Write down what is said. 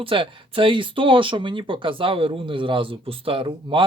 це із того, що мені показали руни зразу. Пуста.